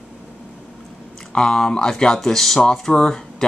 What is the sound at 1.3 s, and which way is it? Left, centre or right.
Speech, centre.